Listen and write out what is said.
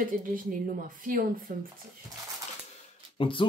Edition die Nummer 54. Und so